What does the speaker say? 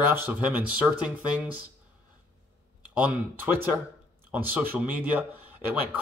Of him inserting things on Twitter, on social media. It went